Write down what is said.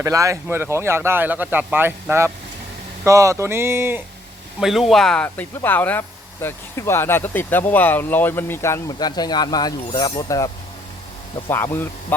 ไม่เป็นไรเมื่อเจ้าของอยากได้แล้วก็จัดไปนะครับ ก็ตัวนี้ ไม่รู้ว่าติดหรือเปล่านะครับ แต่คิดว่าน่าจะติดนะเพราะว่ารอยมันมีการเหมือนการใช้งานมาอยู่นะครับรถนะครับ แต่ฝ่ามือ